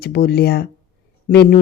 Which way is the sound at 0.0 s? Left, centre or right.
Left.